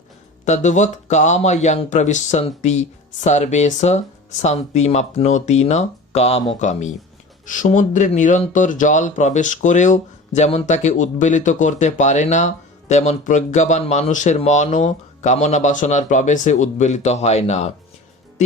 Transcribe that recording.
তদ্বৎ কাময়ং প্রবিশন্তি সর্বেশ শান্তিমাপ্নোতি ন কামকামী। সমুদ্রের নিরন্তর জল প্রবেশ করেও যেমন তাকে উদ্বেলিত করতে পারে না, তেমন প্রজ্ঞাবান মানুষের মনও কামনা বাসনার প্রবেশে উদ্বেলিত হয় না।